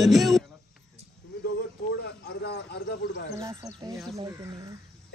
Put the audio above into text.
तुम्ही दोघं थोडं अर्धा अर्धा फूट बाहेर. मला असं वाटतं तुला की नाही.